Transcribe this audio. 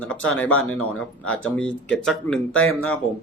นะครับถ้าในบ้านแน่นอนครับอาจจะมีเก็บสักหนึ่งแต้มนะครับผม